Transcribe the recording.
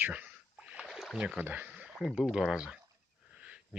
Чё? Некогда. Ну, был два раза.